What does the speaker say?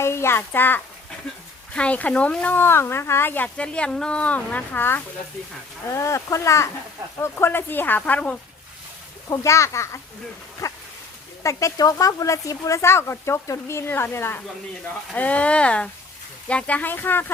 อยากจะ ให้ขนมน้องนะคะ อยากจะเลี้ยงน้องนะคะ คนละสี่หา เออ คนละ 4-5 พัน คงยากอะ่ะ แต่โจกมาพุละ10พุละเศร้าก็โจกจนวินแล้วเนี่ยล่ะ รวมนี้เนาะ เออ อยากจะให้ค่าข